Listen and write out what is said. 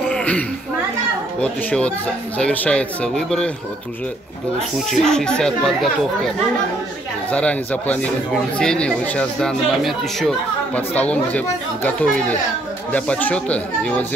Вот еще вот завершаются выборы. Вот уже был случай 60 подготовка заранее запланированных бюллетеней. Вот сейчас в данный момент еще под столом, где готовили для подсчета. И вот здесь.